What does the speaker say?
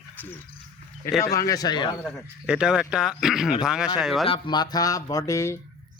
এটা ভাঙা শাহিওয়াল। এটাও একটা ভাঙা শাহিওয়াল। মাথা, বডি।